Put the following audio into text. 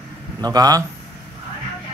Đâu có.